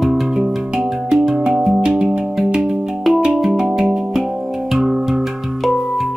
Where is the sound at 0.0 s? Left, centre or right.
Centre.